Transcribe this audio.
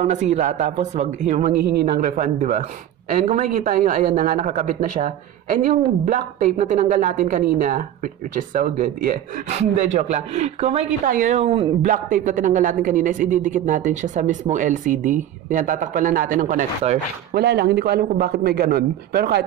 Nasira tapos wag yung manghihingi ng refund, di ba? And kung makikita nyo, ayan na nga, nakakabit na siya. And yung black tape na tinanggal natin kanina, which is so good, yeah. Hindi, joke lang. Kung makikita nyo, yung black tape na tinanggal natin kanina is ididikit natin siya sa mismong LCD. Yan, tatakpan na natin ng connector. Wala lang, hindi ko alam kung bakit may ganun. Pero kahit